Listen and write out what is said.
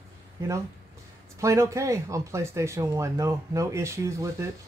You know, it's playing okay on PlayStation 1. No issues with it.